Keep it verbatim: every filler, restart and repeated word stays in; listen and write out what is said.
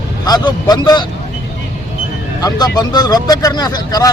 हा जो बंद, आमचा बंद रद्द करण्यास करा.